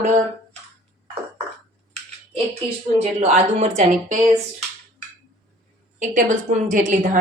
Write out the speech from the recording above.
1 teaspoon જેટલો આદુ મરચાંની paste, 1 table spoon જેટલી ધાણા.